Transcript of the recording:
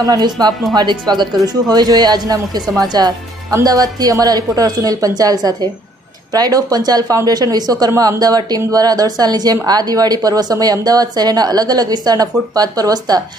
ન્યૂઝમાં આપનું હાર્દિક સ્વાગત કરું છું. હવે જોઈએ આજના મુખ્ય સમાચાર અમદાવાદથી અમારા રિપોર્ટર સુનિલ પંચાલ સાથે. Pride of Panchal foundation Vishwakarma Ahmedabad team દ્વારા દર સાલની જેમ આ દિવાળી પર્વ સમયે અમદાવાદ શહેરના અલગ અલગ વિસ્તારના ફૂટપાથ પર વસતા